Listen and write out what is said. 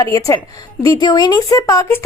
দাঁড়িয়েছেন। দ্বিতীয় ইনিংসে পাকিস্তান।